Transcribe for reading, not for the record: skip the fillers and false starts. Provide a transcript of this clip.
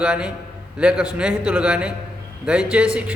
కానీ లేక స్నేహితులు కానీ దయచేసి.